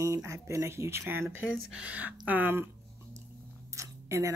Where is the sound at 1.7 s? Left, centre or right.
Centre.